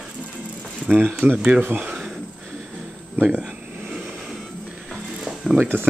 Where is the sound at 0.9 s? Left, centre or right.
Right.